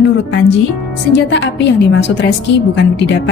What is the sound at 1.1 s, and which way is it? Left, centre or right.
A woman's voice, left.